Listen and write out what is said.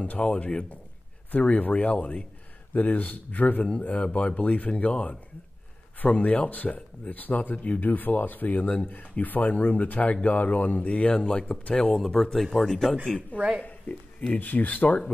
Ontology, a theory of reality that is driven by belief in God from the outset. It's not that you do philosophy and then you find room to tag God on the end like the tail on the birthday party donkey. Right. You start